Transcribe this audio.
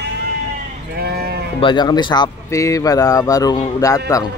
Kebanyakan nih sapi pada baru datang.